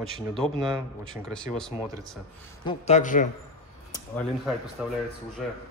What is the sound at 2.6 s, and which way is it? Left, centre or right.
Speech, left.